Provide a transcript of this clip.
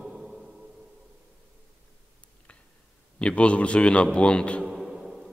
Nie pozwól sobie na błąd.